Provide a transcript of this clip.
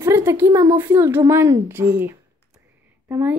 Četvrtak imamo film Jumanji. Taman.